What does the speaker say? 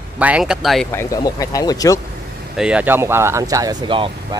Bán cách đây khoảng cỡ 1-2 tháng về trước thì cho một anh trai ở Sài Gòn. Và